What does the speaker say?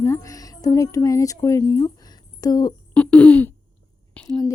না, তোমরা একটু ম্যানেজ করে নিও। তো।